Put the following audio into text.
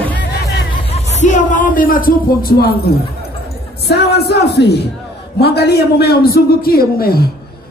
Sio maombi matupu, mtu wangu. Sawa safi. Mwangalie mumeo, mzungukie mumeo.